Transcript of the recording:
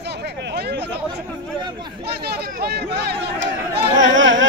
Ey.